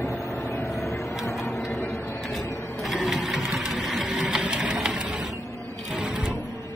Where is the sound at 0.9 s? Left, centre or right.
Left.